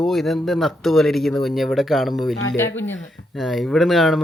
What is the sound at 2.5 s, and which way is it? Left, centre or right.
Speech, left.